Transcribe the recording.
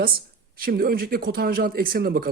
Şimdi öncelikle kotanjant eksenine bakalım.